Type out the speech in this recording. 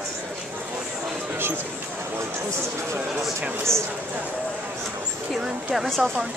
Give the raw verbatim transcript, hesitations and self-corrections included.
She's gorgeous. Caitlin, get my cell phone.